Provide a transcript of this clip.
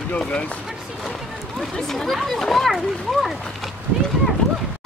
Go, guys. There's more. There's more. There's more.